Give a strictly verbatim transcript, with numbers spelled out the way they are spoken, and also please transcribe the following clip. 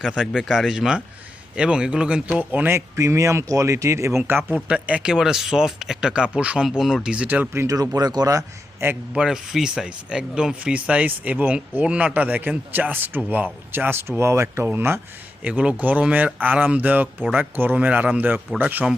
লেখা থাকবে কারিজমা। এবং এগুলো কিন্তু অনেক প্রিমিয়াম কোয়ালিটির এবং কাপড়টা একেবারে সফট একটা কাপড়, সম্পূর্ণ ডিজিটাল প্রিন্টের উপরে করা, একবারে ফ্রি সাইজ, একদম ফ্রি সাইজ। এবং ওড়নাটা দেখেন, just wow, just wow একটা ওড়না। এগুলো গরমের আরামদায়ক প্রোডাক্ট, গরমের আরামদায়ক প্রোডাক্ট।